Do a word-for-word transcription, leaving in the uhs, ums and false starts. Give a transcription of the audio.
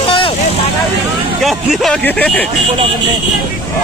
क्या?